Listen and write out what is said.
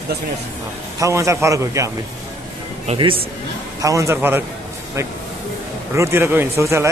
10 minute. ठाउँ अनुसार फरक हो क्या हामीले क्रिस, ठाउँ अनुसार फरक। लाइक रोडतिर गयो भने शौचालय।